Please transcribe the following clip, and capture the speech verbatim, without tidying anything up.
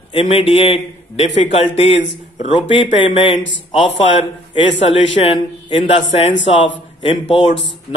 immediate difficulties, rupee payments offer a solution in the sense of imports.